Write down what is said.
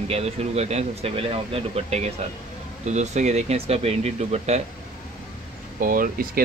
किया। तो शुरू करते हैं सबसे पहले हम अपने दुपट्टे के साथ। तो दोस्तों ये देखें, इसका प्रिंटेड दुपट्टा है और इसके।